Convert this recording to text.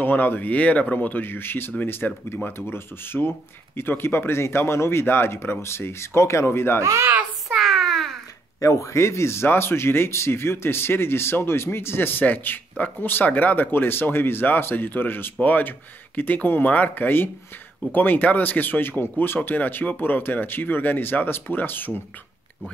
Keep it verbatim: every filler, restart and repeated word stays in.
Ronaldo Vieira, promotor de justiça do Ministério Público de Mato Grosso do Sul, e estou aqui para apresentar uma novidade para vocês. Qual que é a novidade? Essa! É o Revisaço Direito Civil, terceira edição dois mil e dezessete, da consagrada coleção Revisaço, da editora JusPodivm, que tem como marca aí o comentário das questões de concurso alternativa por alternativa e organizadas por assunto. O